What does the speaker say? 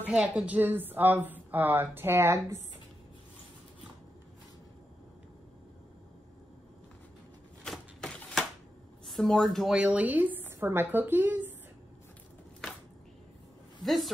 Packages of tags. Some more doilies for my cookies. This